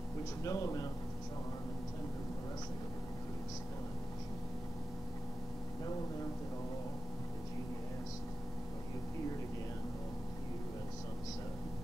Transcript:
which no amount of charm and tender caressing could expunge. No amount at all, the genie asked when he appeared again on cue at sunset.